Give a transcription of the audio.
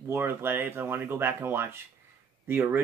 War of the Planet of the Apes. I want to go back and watch the original.